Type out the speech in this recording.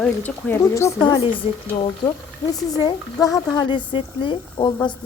Öylece koyabilirsiniz. Bu çok daha lezzetli oldu ve size daha daha lezzetli olmasını